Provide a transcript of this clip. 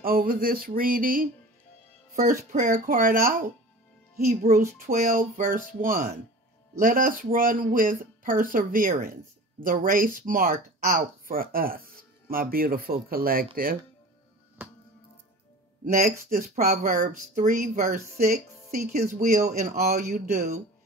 Over this reading, first prayer card out, Hebrews 12, verse 1. Let us run with perseverance the race marked out for us, my beautiful collective. Next is Proverbs 3, verse 6. Seek his will in all you do,